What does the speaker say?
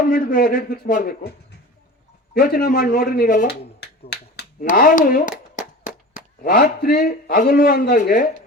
Government rate fix ಮಾಡಬೇಕು. ಯೋಚನೆ ಮಾಡಿ ನೋಡ್ರಿ ನೀವೆಲ್ಲ. ನಾವು ರಾತ್ರಿ ಹಗಲು ಅಂದಂಗೆ.